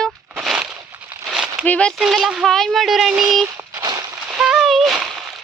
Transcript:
ವಿವರ್ಸಿಂಗೆಲ್ಲ hi ಮಾಡು ರಾಣಿ, hi.